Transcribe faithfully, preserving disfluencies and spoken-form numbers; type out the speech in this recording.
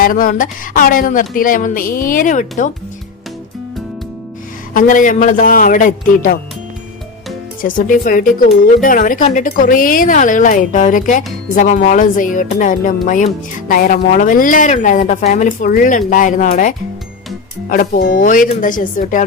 ഉണ്ടായിരുന്നതുകൊണ്ട് അവിടെ ഒന്നും നിർത്തിയില്ല, നമ്മൾ നേരെ വിട്ടു. അങ്ങനെ നമ്മളിതാ അവിടെ എത്തിട്ടോ. ചെസുട്ടി ഫൈവട്ടിയൊക്കെ ഓടുകയാണ്. അവരെ കണ്ടിട്ട് കുറേ നാളുകളായിട്ടോ. അവരൊക്കെ സബമോളും സയ്യോട്ടനും അവന്റെ ഉമ്മയും നൈറമോളും എല്ലാവരും ഉണ്ടായിരുന്നു കേട്ടോ. ഫാമിലി ഫുൾ ഉണ്ടായിരുന്നു അവിടെ. അവിടെ പോയതെന്താ ചെസുട്ടി അവിടെ.